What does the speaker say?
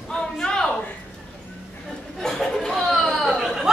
Oh no! Whoa!